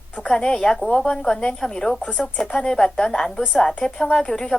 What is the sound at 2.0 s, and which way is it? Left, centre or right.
A woman's voice, left.